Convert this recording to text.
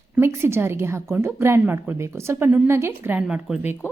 Mixie ಜಾರಿಗೆ ಹಾಕ್ಕೊಂಡು grind ಮಾಡ್ಕೊಳ್ಬೇಕು. ಸ್ವಲ್ಪ ನುಣ್ಣಗೆ ಗ್ರೈಂಡ್ ಮಾಡ್ಕೊಳ್ಬೇಕು.